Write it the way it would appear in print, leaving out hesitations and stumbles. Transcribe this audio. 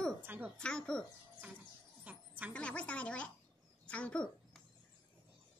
བྱང་བུ། བྱང་བུ། བྱང་བྱང་། བྱང་བསམ་བློ་ཡག་པོ་ཞིག་བཏང་ན་འགྲིག་གི་རེད། བྱང་བུ།